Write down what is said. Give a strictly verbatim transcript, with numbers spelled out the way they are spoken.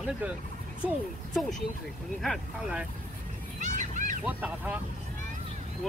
那个重重心腿，你看他来，我打他。我。